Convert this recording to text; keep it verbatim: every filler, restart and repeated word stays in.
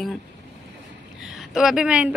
हूँ। तो अभी मैं इन।